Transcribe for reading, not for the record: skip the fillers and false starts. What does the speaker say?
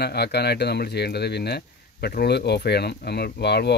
ആക്കാനായിട്ട് നമ്മൾ ചെയ്യേണ്ടത് പിന്നെ പെട്രോൾ ഓഫ് ചെയ്യണം. നമ്മൾ വാൾവ്.